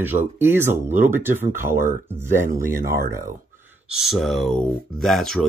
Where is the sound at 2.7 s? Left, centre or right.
Right.